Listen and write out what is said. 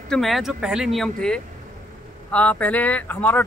में जो पहले नियम थे, पहले हमारा।